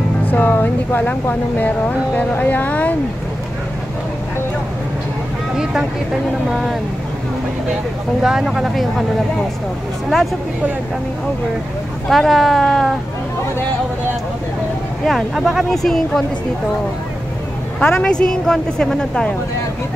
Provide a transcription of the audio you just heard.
So, hindi ko alam kung anong meron. Pero ayan. Kitang-kita nyo naman kung gaano kalaki yung kanilang post office. Lots of people are coming over para yan, aba kami singing contest dito. Para may singing contest, eh, manood tayo.